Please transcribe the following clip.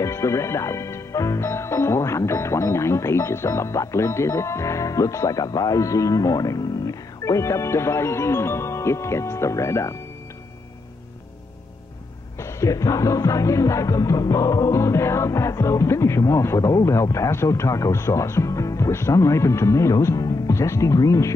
Gets the red out. 429 pages of The Butler Did It. Looks like a Visine morning. Wake up to Visine. It gets the red out. Get tacos like you like them from Old El Paso. Finish them off with Old El Paso taco sauce with sun-ripened tomatoes, zesty green chili.